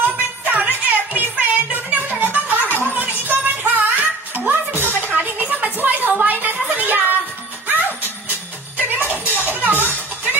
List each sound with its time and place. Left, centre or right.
0.0 s music: right
5.6 s a sound: right
8.8 s music: right